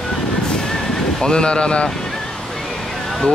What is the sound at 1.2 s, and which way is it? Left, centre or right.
Speech, left.